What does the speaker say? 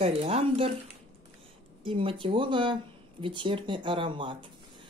Кориандр и матиола вечерний аромат.